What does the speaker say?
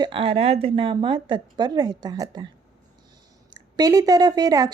આરાધનામાં તત્પર રહેતા હતા. પેલી તરફ એ.